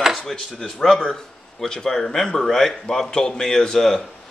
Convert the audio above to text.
I switched to this rubber, which if I remember right, Bob told me is a